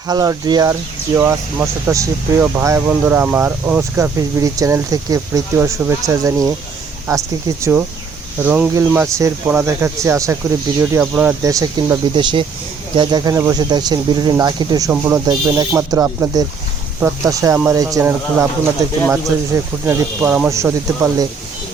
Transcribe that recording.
Hello dear viewers, মৎস্যচাষী প্রিয় ভাই বন্ধুরা, আমার অনুষ্কা fish BD channel থেকে প্রীতি ও শুভেচ্ছা জানিয়ে আজকে কিছু রঙ্গিল মাছের পোনা দেখাচ্ছি। আশা করি ভিডিওটি আপনারা দেশে কিংবা বিদেশে যা যেখানে বসে দেখছেন ভিডিওটি না কেটে সম্পূর্ণ দেখবেন। একমাত্র আপনাদের প্রত্যাশায় আমার এই চ্যানেল খোলা, আপনাদেরকে মাছের বিষয়ে খুঁটিনাটি পরামর্শ দিতে পারলে।